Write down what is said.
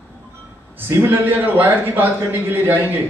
Similarly अगर wire की बात करने के लिए जाएंगे।